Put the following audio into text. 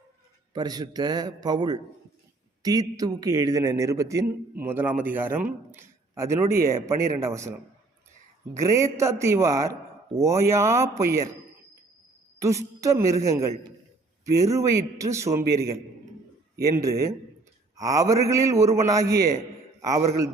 பரிசுத்த பவுல் தீத்துவுக்கு எழுதின நிருபத்தின் முதலாம் அதிகாரம் அதனுடைய 12ஆம் வசனம். கிரேத்தா தீவார் ஓயா பொய்யர், துஷ்ட மிருகங்கள், பெருவயிற்று சோம்பேறிகள் என்று அவர்களில் ஒருவனாகிய அவர்கள்.